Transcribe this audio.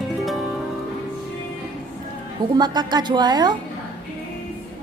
고구마 깎아 좋아요?